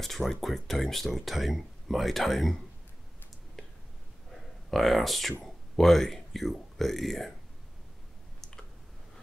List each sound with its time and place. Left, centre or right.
0.0 s speech: centre
3.6 s whispering: centre
4.3 s a sound: centre
5.4 s speech: centre
8.4 s clicking: centre